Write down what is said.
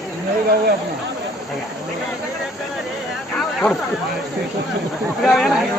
ಕೊಡು.